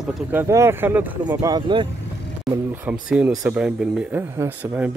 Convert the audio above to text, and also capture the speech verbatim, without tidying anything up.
وكذا. خلينا ندخلوا مع بعضنا من خمسين وسبعين بالمئة، سبعين.